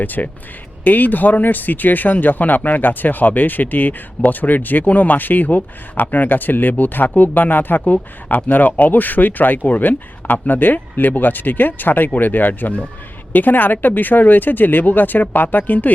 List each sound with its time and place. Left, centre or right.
0.0 s speech: left